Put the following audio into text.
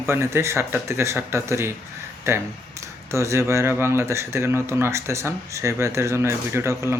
কোম্পানিতে 7টা থেকে 7টা তৈরি টাইম। তো যে ভাইরা বাংলাদেশে থেকে নতুন আসতে চান, সেই ভাইদের জন্য এই ভিডিওটা করলাম।